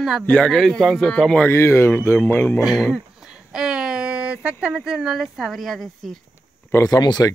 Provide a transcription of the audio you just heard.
¿Y a qué distancia estamos aquí del mar, más o menos? Exactamente no les sabría decir. Pero estamos cerca.